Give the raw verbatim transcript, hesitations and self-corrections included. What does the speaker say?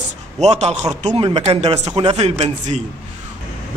واقطع الخرطوم من المكان ده، بس أكون قافل البنزين.